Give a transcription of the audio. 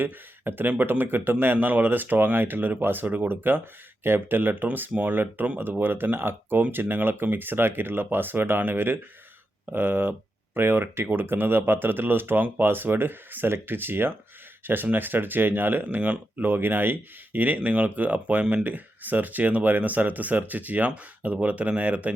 എത്രയും പെട്ടെന്ന് കിട്ടുന്ന എന്നാൽ വളരെ സ്ട്രോങ് ആയിട്ടുള്ളൊരു പാസ്വേഡ് കൊടുക്കുക. ക്യാപിറ്റൽ ലെറ്ററും സ്മോൾ ലെറ്ററും അതുപോലെ തന്നെ അക്കവും ചിഹ്നങ്ങളൊക്കെ മിക്സഡ് ആക്കിയിട്ടുള്ള പാസ്വേഡാണ് ഇവർ പ്രയോറിറ്റി കൊടുക്കുന്നത്. അപ്പോൾ അത്തരത്തിലുള്ള strong password select ചെയ്യുക. ശേഷം നെക്സ്റ്റ് അടിച്ചു കഴിഞ്ഞാൽ നിങ്ങൾ ലോഗിനായി. ഇനി നിങ്ങൾക്ക് അപ്പോയിൻമെൻറ്റ് സെർച്ച് എന്ന് പറയുന്ന സ്ഥലത്ത് സെർച്ച് ചെയ്യാം. അതുപോലെ തന്നെ നേരത്തെ.